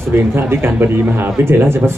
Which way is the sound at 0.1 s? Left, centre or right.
Right.